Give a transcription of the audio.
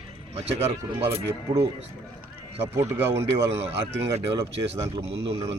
మత్స్యకార కుటుంబాలకు ఎప్పుడూ సపోర్టుగా ఉండి వాళ్ళను ఆర్థికంగా డెవలప్ చేసే దాంట్లో ముందు ఉండడం.